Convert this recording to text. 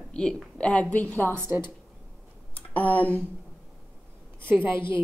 Replastered through their use.